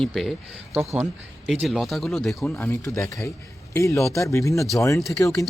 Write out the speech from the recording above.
পেয়ে, তখন এই যে লতাগুলো দেখুন, আমি একটু দেখাই, এই লতার বিভিন্ন জয়েন্ট থেকেও কিন্তু।